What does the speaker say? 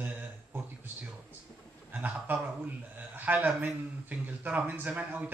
corticosteroids. أنا هضطر أقول حاله من في إنجلترا من زمان قوي.